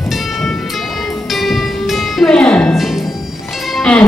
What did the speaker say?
Grams. And